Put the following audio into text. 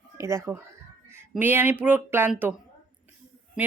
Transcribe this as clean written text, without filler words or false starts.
এই দেখো মেয়ে, আমি পুরো ক্লান্ত।